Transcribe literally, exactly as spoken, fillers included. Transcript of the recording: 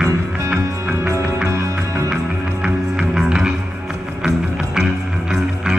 (no speech)